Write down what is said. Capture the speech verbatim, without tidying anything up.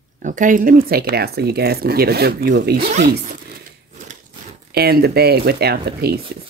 Okay, let me take it out so you guys can get a good view of each piece and the bag without the pieces.